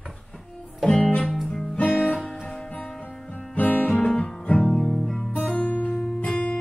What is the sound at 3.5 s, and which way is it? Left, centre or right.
Music, left.